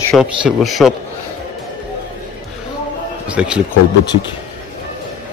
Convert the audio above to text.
Shop, silver shop. It's actually called boutique.